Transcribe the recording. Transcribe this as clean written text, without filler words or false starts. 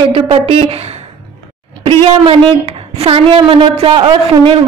सेतुपति, प्रिया मनिक, सानिया मल्होत्रा और सुनील।